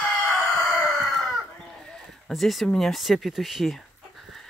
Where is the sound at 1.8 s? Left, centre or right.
Centre.